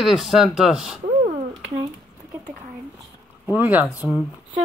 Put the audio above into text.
They sent us. Ooh, can I look at the cards? What do we got? Some.